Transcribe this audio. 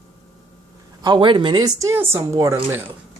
Oh, wait a minute. It's still some water left.